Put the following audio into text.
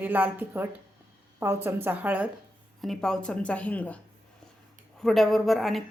लाल तिखट, पाव चमचा हळद आणि पाव चमचा हिंग. हुरड्याबरोबर अनेक.